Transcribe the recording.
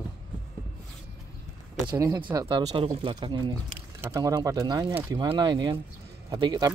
Biasanya ini saya taruh selalu ke belakang ini. Kadang orang pada nanya di mana ini kan. Tapi